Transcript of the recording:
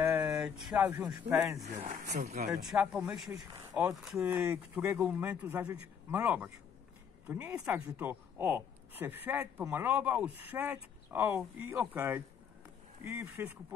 Trzeba wziąć pędzel. Trzeba pomyśleć, od którego momentu zacząć malować. To nie jest tak, że to o, se wszedł, pomalował, zszedł, o i okej. I wszystko.